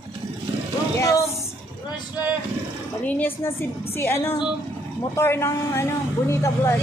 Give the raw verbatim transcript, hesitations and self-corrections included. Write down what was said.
Yes. Malinis na si, si ano, motor ng ano, Bonita Vlog.